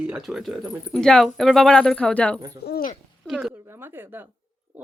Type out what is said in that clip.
আছো আছো আছো, আমি যাও এবার বাবার আদর খাও, যাও। কি করবে আমাকে দাও।